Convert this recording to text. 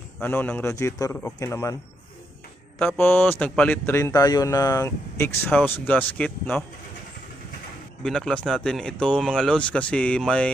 Ano, ng radiator, okay naman. Tapos nagpalit rin tayo ng exhaust gasket, no. Binaklas natin ito mga lods kasi may